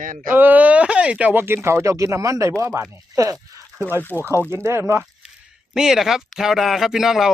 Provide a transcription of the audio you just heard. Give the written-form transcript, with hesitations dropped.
เอ้ย เจ้าบ่กินข้าว เจ้ากินน้ำมันได้บ่บาดนี่ ไอ้ปลูกข้าวกินได้เนาะ นี่แหละครับ ชาวนาครับพี่น้องเรา